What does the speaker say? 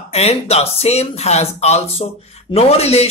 And the same has also no relation.